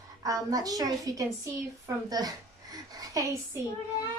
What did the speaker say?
I'm not sure if you can see from the AC.